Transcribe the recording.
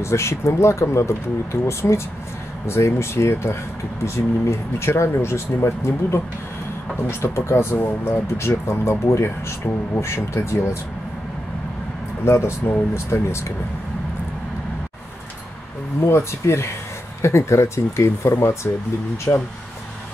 Защитным лаком, надо будет его смыть. Займусь я это как бы зимними вечерами, уже снимать не буду, потому что показывал на бюджетном наборе, что в общем-то делать надо с новыми стамесками. Ну а теперь коротенькая информация для минчан.